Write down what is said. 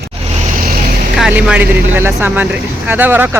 ಖಾಲಿ ಮಾಡಿದ್ರಿ ಇಲ್ಲೆಲ್ಲ ಸಾಮಾನು ರೀ. ಅದಾವ ರೊಕ್ಕ.